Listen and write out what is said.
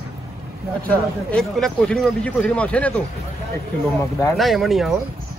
અચ્છા, એક પેલા કોથળીમાં, બીજી કોથળીમાં આવશે ને તું? 1 કિલો મગદાળ. ના, એમાં નહીં આવે.